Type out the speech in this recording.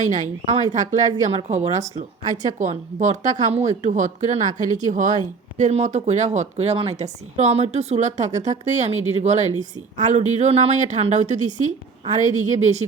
নাই আমাই থাকলে আজকে আমার খবর আসলো। আচ্ছা কন, ভর্তা খামু একটু হত করে না খাইলে কি হয়? এর মতো কইরা হত কইরা বানাইতাছি। টমেটো চুলার থাকতে থাকতেই আমি এডির গলায় লিছি, আলু ডিরও নামাইয়া ঠান্ডা হইতে দিছি। আর এদিকে বেশি।